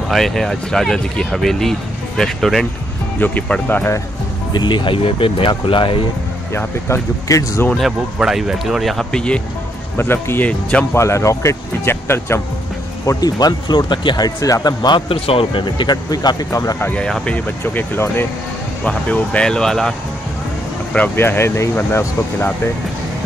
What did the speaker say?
आए हैं आज राजा जी की हवेली रेस्टोरेंट, जो कि पड़ता है दिल्ली हाईवे पे, नया खुला है ये। यहाँ पे का जो किड्स जोन है वो बड़ा ही बेहतरीन, और यहाँ पे ये मतलब कि ये जंप वाला rocket ejector jump 41 floor तक की हाइट से जाता है मात्र 100 रुपये में। टिकट भी काफ़ी कम रखा गया है। यहाँ पे ये बच्चों के खिलौने, वहाँ पे वो बैल वाला प्रव्या है नहीं वरना उसको खिलाते।